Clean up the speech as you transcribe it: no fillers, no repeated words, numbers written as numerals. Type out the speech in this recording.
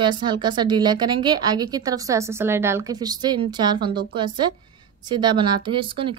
ऐसे हल्का सा ढीला करेंगे, आगे की तरफ से ऐसे सिलाई डाल के फिर से इन चार फंदों को ऐसे सीधा बनाते हुए इसको निकाल।